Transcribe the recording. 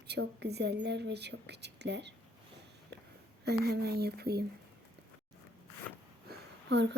Çok güzeller ve çok küçükler. Ben hemen yapayım.